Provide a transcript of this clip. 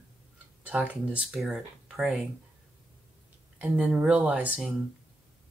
Talking to spirit, praying, and then realizing